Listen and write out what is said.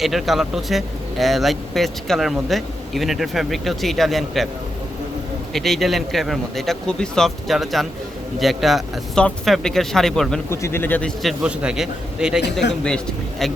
এটার কালারটা হচ্ছে লাইট পেস্ট কালারের মধ্যে। ইভেন এটার ফ্যাব্রিকটা হচ্ছে ইটালিয়ান ক্র্যাপ। এটা ইটালিয়ান ক্র্যাপের মধ্যে। এটা খুবই সফট। যারা চান যে একটা সফট ফ্যাব্রিকের শাড়ি পরবেন, কুচি দিলে যাতে স্ট্রেট বসে থাকে, তো এটা কিন্তু একদম বেস্ট।